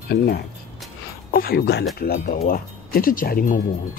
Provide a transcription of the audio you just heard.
Bannange, oba Uganda tulagawa? Tetukyalimu buntu.